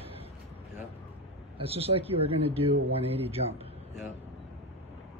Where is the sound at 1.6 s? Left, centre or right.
Right.